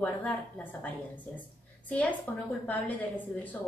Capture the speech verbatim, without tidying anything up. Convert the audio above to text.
Guardar las apariencias. Si es o no culpable de recibir sobornos.